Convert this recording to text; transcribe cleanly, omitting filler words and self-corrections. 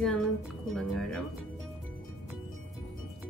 Yağını kullanıyorum.